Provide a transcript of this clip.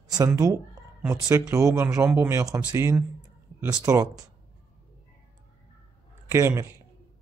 صندوق موتوسيكل هوجان جامبو 150 الاستيراد كامل.